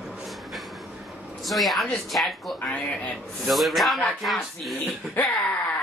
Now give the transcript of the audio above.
So yeah, I'm just Tactical Iron and Delivering Kamikaze.